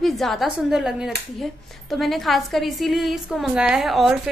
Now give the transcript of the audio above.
भी ज़्यादा सुंदर लगने लगती है। तो मैंने खासकर इसीलिए इसको मंगाया है। और फिर।